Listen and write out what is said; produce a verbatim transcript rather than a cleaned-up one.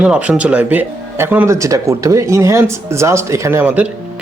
Option চলে আসবে। এখন আমাদের যেটা করতে হবে, ইনহ্যান্স, জাস্ট এখানে আমাদের।